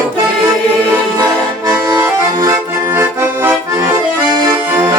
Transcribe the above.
Прийде.